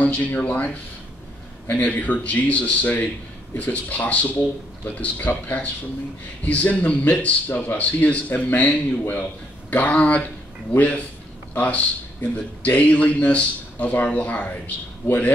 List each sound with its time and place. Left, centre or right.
0.0 s a man's voice: centre
1.7 s a man's voice: left